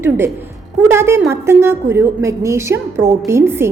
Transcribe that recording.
കൂടാതെ മത്തങ്ങ കുരു മഗ്നീഷ്യം, പ്രോട്ടീൻ,